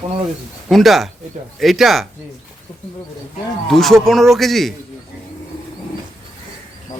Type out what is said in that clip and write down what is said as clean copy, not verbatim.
15 KG. কোনটা? এটা। এইটা? জি, খুব সুন্দর গরু। 215 কেজি।